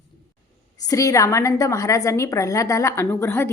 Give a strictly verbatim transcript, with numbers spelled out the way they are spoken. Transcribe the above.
श्री रामानंद महाराजांनी प्रल्हादाला अनुग्रह.